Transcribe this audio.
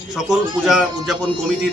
সকল পূজা উদযাপন কমিটির।